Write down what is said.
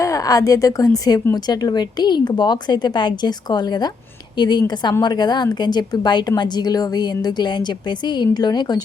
అదైతే కొంతసేపు ముచ్చట్లు పెట్టి ఇంకా బాక్స్ అయితే ప్యాక్ చేసుకోవాలి కదా. ఇది ఇంకా సమ్మర్ కదా, అందుకని చెప్పి బయట మజ్జిగలు అవి ఎందుకులే అని చెప్పేసి ఇంట్లోనే కొంచెం.